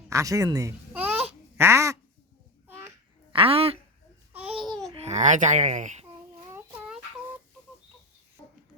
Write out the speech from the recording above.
আসে কেমনে? হ্যাঁ।